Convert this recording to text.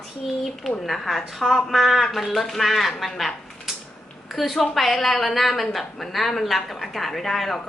ที่ญี่ปุ่นนะคะ ชอบมากมันเลิศมากมันแบบ คือช่วงไปแรกๆแล้วหน้ามันแบบมันหน้ามันรับกับอากาศไม่ได้เราก็